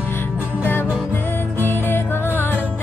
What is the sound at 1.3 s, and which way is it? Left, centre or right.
Music, left.